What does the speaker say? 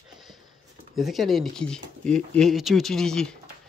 یہ کیا نہیں نکی جی، یہ چوچنی جی۔